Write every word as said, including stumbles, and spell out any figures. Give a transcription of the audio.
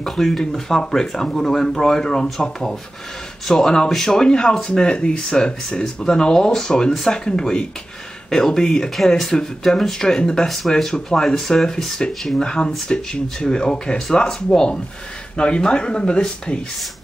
Including the fabric that I'm going to embroider on top of. So, and I'll be showing you how to make these surfaces, but then I'll also, in the second week, it'll be a case of demonstrating the best way to apply the surface stitching, the hand stitching to it. Okay, so that's one. Now you might remember this piece.